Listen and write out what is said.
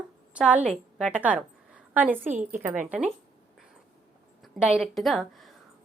చాలే వెటకారం అనేసి ఇక వెంటనే డైరెక్ట్గా.